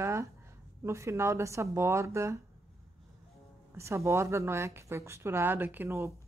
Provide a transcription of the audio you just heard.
No final dessa borda, essa borda não é que foi costurada aqui no